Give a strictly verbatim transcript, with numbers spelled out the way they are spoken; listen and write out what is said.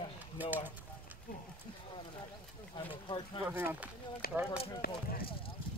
No, I, I'm a part-time. Hang on. Part-time.